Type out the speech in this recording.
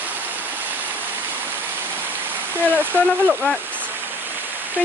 Yeah, let's go and have a look, Max.